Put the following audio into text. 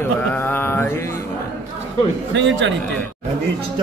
와, 생일잔 있게. 아니 진짜.